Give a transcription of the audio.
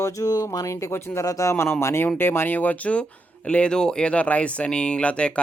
రోజు మన ఇంటికి వచ్చిన తర్వాత మనం మనీ ఉంటే మనీ ఇవ్వచ్చు, లేదు ఏదో రైస్ అని లేకపోతే.